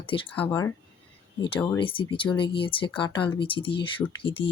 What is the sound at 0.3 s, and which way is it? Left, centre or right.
Speech, centre.